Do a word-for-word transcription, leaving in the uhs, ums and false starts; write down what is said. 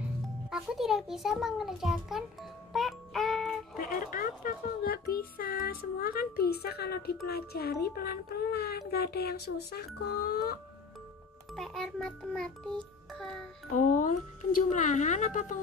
Aku tidak bisa mengerjakan P R. P R apa kok nggak bisa? Semua kan bisa kalau dipelajari pelan-pelan, nggak ada yang susah kok. P R matematika. Oh, penjumlahan apa?